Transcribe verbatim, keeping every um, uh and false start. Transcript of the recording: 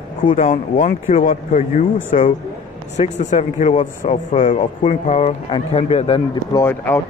Cool down one kilowatt per U, so six to seven kilowatts of, uh, of cooling power, and can be then deployed out.